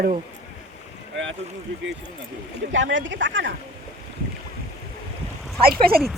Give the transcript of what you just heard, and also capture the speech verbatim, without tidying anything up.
ক্যামেরার দিকে তাকা না, সাইড ফেসে দিচ্ছে।